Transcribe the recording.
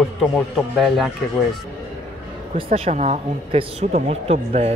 Molto molto belle anche queste. Questa c'ha un tessuto molto bello.